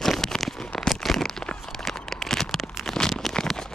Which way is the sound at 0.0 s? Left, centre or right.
Centre.